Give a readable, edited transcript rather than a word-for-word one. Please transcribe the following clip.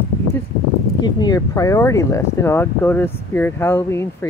You just give me your priority list and I'll go to Spirit Halloween for